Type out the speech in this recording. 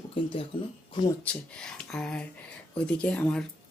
কিন্তু এখনও ঘুমোচ্ছে। আর ওইদিকে আমার